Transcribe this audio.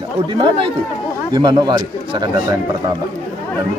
Oh, di mana itu? Di Manokwari. Saya akan datang yang pertama. Dan